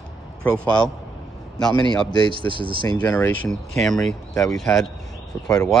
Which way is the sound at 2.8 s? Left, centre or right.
Centre.